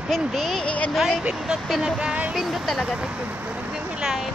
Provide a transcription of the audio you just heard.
Hindi, eh, ano eh, Ay, pindot talaga. Pindot talaga. Pindot. Huwag niyong hilahin.